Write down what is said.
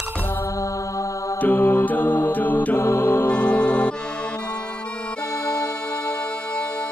Do, do, do, do.